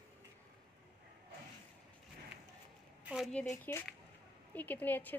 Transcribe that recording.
और ये देखिए ये कितने अच्छे।